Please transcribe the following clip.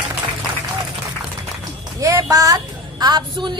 ये बात आप सुन।